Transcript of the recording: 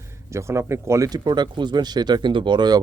যখন আপনি quality product খুঁজবেন সেটার কিন্তু বড়ই।